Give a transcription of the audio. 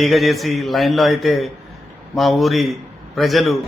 చేసి లైన్లో అయితే మా ఊరి ప్రజలు.